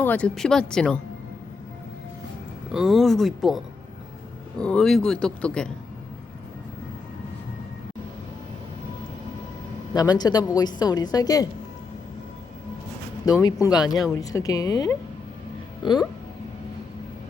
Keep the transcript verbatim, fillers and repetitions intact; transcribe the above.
가지고 피 봤지 너. 어이구 이뻐. 어이구 똑똑해. 나만 쳐다보고 있어 우리 석이? 너무 이쁜 거 아니야 우리 석이? 응?